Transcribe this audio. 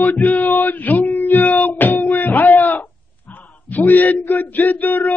저 숙녀공회하여 부인 그 되도록.